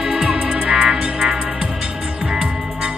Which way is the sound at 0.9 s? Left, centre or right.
Centre.